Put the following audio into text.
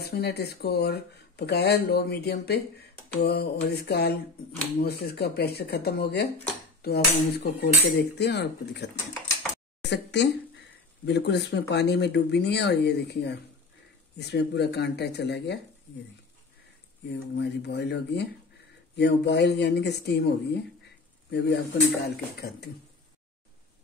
10 minute इसको और पकाया लो मीडियम पे, तो और इसका ऑलमोस्ट इसका प्रेशर ख़त्म हो गया। तो अब हम इसको खोल के देखते हैं और आपको दिखाते हैं। देख सकते हैं बिल्कुल इसमें पानी में डूबी नहीं है। और ये देखिए आप, इसमें पूरा कांटा चला गया। ये देखिए, ये हमारी बॉयल हो गई है, ये बॉयल यानी कि स्टीम हो गई है। मैं भी आपको निकाल के दिखाती हूँ।